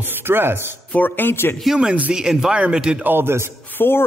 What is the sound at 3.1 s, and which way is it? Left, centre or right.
Speech, right.